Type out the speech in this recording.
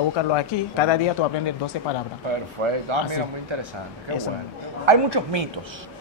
Buscarlo aquí. Cada día tú aprendes 12 palabras. Perfecto. Ah, mira, muy interesante. Qué bueno. Hay muchos mitos.